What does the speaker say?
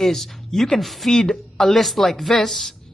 Is you can feed a list like this.